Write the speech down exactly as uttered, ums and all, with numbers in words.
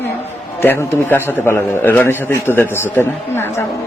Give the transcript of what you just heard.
তো এখন তুমি কার সাথে পালাবে? রনির সাথেই তো যাইতেছো, তাই না? না, যাবো না।